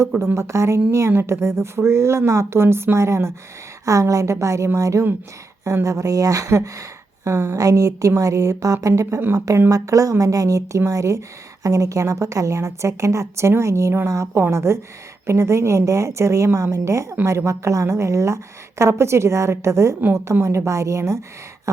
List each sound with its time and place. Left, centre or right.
0.3 s a woman's voice: right
7.3 s speech: right
7.5 s a woman's voice: right